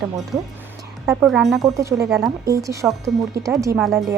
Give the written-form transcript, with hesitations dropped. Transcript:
মধু। তারপর রান্না করতে চলে গেলাম। এই যে শক্ত মুরগিটা ডিমালা।